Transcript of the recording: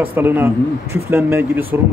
Hastalığına, küflenme gibi sorunlar.